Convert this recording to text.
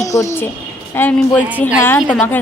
করছে। আমি বলছি হ্যাঁ তোমাকে।